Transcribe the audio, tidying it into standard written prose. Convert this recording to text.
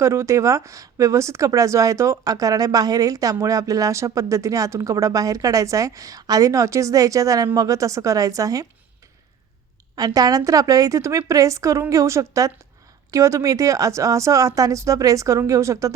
करू तेव्हा व्यवस्थित कपडा जो आहे तो आकाराने बाहेर येईल. त्यामुळे आपल्याला अशा पद्धतीने आतून कपडा बाहेर काढायचा आहे. आधी नॉचेस द्यायचे आहेत आणि मगच असं करायचं आहे. आणि त्यानंतर आपल्याला इथे तुम्ही प्रेस करून घेऊ शकतात किंवा तुम्ही इथे असं हाताने सुद्धा प्रेस करून घेऊ शकता.